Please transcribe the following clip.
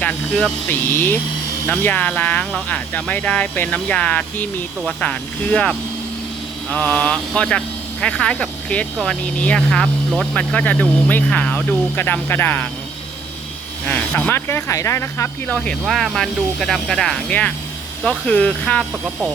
การเคลือบสี น้ำยาล้างเราอาจจะไม่ได้เป็นน้ำยาที่มีตัวสารเคลือบ ก็จะคล้ายๆกับเคสกรณีนี้ครับรถมันก็จะดูไม่ขาวดูกระดำกระด่าง สามารถแก้ไขได้นะครับ ที่เราเห็นว่ามันดูกระดำกระด่างเนี่ยก็คือคราบสกปรก